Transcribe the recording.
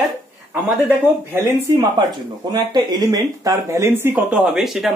আমাদের দেখো ভ্যালেন্সি মাপার জন্য কোনো একটা এলিমেন্ট তার ভ্যালেন্সি কত হবে সেটা